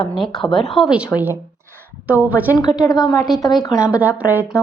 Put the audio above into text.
તમને ખબર હોવી જોઈએ. તો વજન ઘટાડવા માટે તમે ઘણા બધા પ્રયત્નો.